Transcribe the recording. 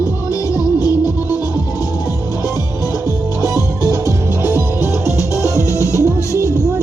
মনে রাঙ্গিনায়। রসে।